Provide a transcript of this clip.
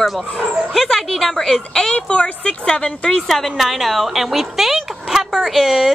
His ID number is A4673790, and we think Pepper is